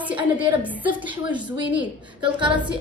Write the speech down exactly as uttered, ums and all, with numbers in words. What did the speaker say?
أنا دايرة بزاف د الحوايج زوينين، كنلقى راسي.